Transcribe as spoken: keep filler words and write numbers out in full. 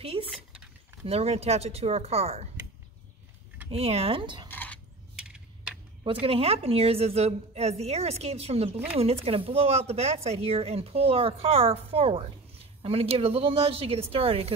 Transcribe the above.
Piece, and then we're gonna attach it to our car. And what's gonna happen here is as the, as the air escapes from the balloon, it's gonna blow out the backside here and pull our car forward. I'm gonna give it a little nudge to get it started.